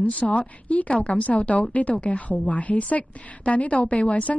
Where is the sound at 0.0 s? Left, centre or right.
Left.